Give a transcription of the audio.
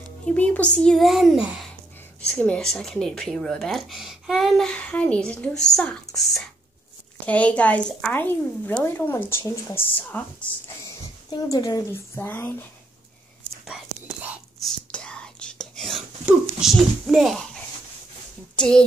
Maybe we'll see you then. Just give me a second. I need to pee really bad. And I need new socks. Okay, guys, I really don't want to change my socks. I think they're gonna be fine. But let's touch. Boom, did.